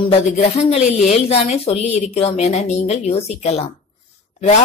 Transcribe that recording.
9 கிரகங்களில் 7 தானே சொல்லி இருக்கிறோம் என நீங்கள் யோசிக்கலாம்.